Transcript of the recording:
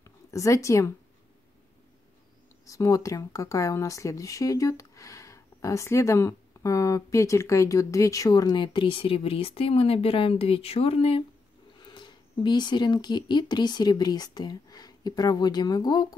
Затем смотрим, какая у нас следующая идет. Следом петелька идет 2 черные, 3 серебристые. Мы набираем 2 черные бисеринки и 3 серебристые. И проводим иголку.